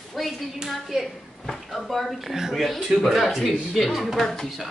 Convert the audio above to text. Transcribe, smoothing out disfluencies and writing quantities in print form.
Wait, did you not get a barbecue for me? We got two barbecues. We got two. You get two barbecue sauce.